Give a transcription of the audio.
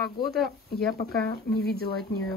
Года я пока не видела от нее.